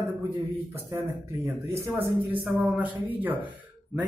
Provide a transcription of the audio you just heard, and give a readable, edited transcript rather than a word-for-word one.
Будем видеть постоянных клиентов. Если вас заинтересовало наше видео,